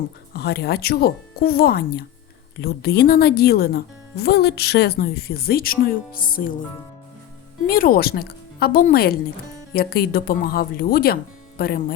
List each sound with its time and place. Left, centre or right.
0.3 s speech: left
7.7 s speech: left